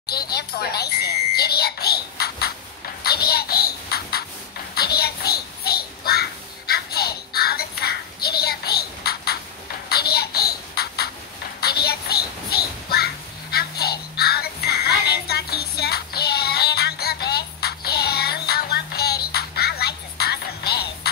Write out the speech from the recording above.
Get information. Give me a P. Give me a E. Give me a T, T, Y. I'm petty all the time. Give me a P. Give me a E. Give me a T, T, Y. I'm petty all the time. My name's Darkisha, yeah, and I'm the best, yeah. You know I'm petty. I like to start some mess.